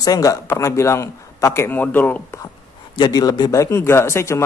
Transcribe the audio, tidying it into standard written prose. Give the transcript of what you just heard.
Saya nggak pernah bilang pakai modul jadi lebih baik, enggak. Saya cuma